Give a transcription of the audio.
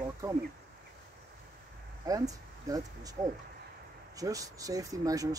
Are coming. And that is all. Just safety measures.